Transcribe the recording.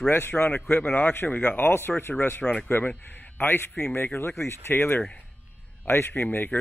Restaurant equipment auction. We've got all sorts of restaurant equipment. Ice cream makers. Look at these Taylor ice cream makers.